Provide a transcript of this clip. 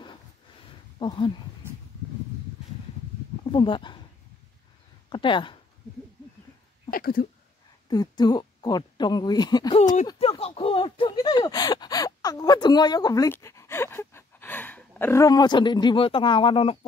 Pohon. Apa, Mbak? Kethek ah? Eh, kudu. Duduk godhong kuwi. Godhong kok godhong gitu ya. Aku kudu ngoyo keblik. Rum aja ndek ndi tengah awan ono.